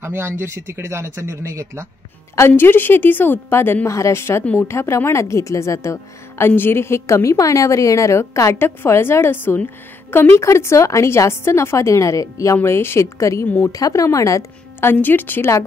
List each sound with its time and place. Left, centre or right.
0.0 s speech: right
2.3 s a woman's voice: left
8.5 s a woman's voice: left
12.6 s a woman's voice: left
13.7 s a woman's voice: left
14.8 s speech: left